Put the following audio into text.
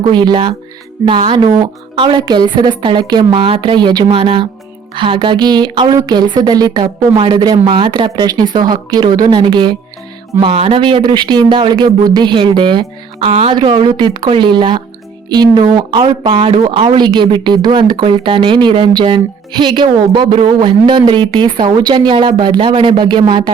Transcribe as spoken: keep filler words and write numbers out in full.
ಇಲ್ಲ. ನಾನು ಅವಳ ಕೆಲಸದ ಸ್ಥಳಕ್ಕೆ ಮಾತ್ರ ಯಜಮಾನ. ಹಾಗಾಗಿ ಅವಳು ಕೆಲಸದಲ್ಲಿ ತಪ್ಪು ಮಾಡಿದ್ರೆ ಮಾತ್ರ ಪ್ರಶ್ನಿಸೋ ಹಕ್ಕಿರೋದು ನನಗೆ. ಮಾನವೀಯ ದೃಷ್ಟಿಯಿಂದ ಅವಳಿಗೆ ಬುದ್ಧಿ ಹೇಳ್ದೆ, ಆದ್ರೂ ಅವಳು ತಿದ್ಕೊಳ್ಳಿಲ್ಲ. ಇನ್ನು ಅವಳ ಪಾಡು ಅವಳಿಗೆ ಬಿಟ್ಟಿದ್ದು ಅಂದ್ಕೊಳ್ತಾನೆ ನಿರಂಜನ್. ಹೀಗೆ ಒಬ್ಬೊಬ್ರು ಒಂದೊಂದ್ ರೀತಿ ಸೌಜನ್ಯಾಳ ಬದಲಾವಣೆ ಬಗ್ಗೆ ಮಾತಾಡ.